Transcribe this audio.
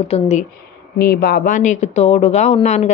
నీ బాబా నీకు తోడుగా ఉన్నాను.